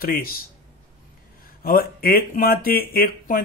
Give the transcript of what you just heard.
30. હવે એકમાંથી એક પોઈન્ટ.